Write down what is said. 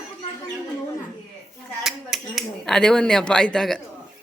ಅದೇ ಒಂದು ನೆಪ ಆಯ್ತಾಗ.